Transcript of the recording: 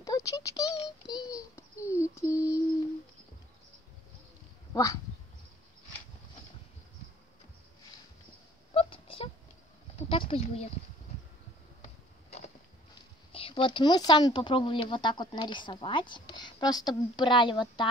Точечки. Во. Вот, все. Вот так пусть будет. Вот мы сами попробовали вот так вот нарисовать. Просто брали вот так.